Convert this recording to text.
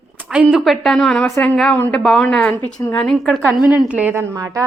ఎందుకు పెట్టాను అనవసరంగా, ఉంటే బాగుండని అనిపించింది. కానీ ఇక్కడ కన్వీనియంట్ లేదనమాట.